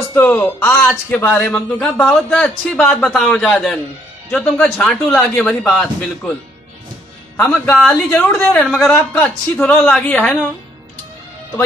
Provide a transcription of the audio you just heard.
दोस्तों, आज के बारे में हम तुमका बहुत अच्छी बात बताओ जादन, जो तुमका झांटू लागी हमारी बात। बिल्कुल हम गाली जरूर दे रहे हैं, मगर आपका अच्छी थोड़ा लागी है ना। तो।